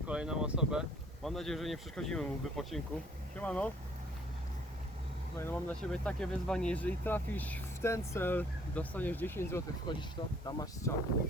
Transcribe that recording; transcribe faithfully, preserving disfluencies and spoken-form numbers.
Kolejną osobę. Mam nadzieję, że nie przeszkodzimy mu w wypoczynku. Siemano. Słuchaj, no mam dla ciebie takie wyzwanie, jeżeli trafisz w ten cel, dostaniesz dziesięć złotych, wchodzisz w to, tam masz strzał.